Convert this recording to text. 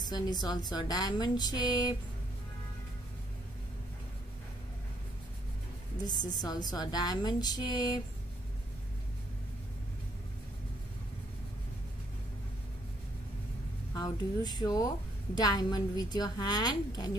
This one is also a diamond shape. This is also a diamond shape. How do you show diamond with your hand? Can you